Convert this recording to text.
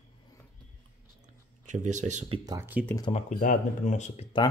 Deixa eu ver se vai supitar aqui. Tem que tomar cuidado, né, para não supitar.